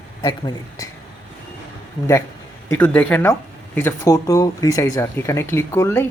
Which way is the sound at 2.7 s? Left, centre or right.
Centre.